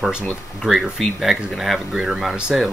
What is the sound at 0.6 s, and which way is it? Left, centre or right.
Speech, centre.